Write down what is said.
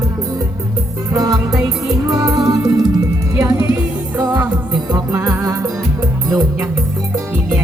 คลองไตจีวร อย่านี้ก็สึกออกมา ลูกยังมีเมีย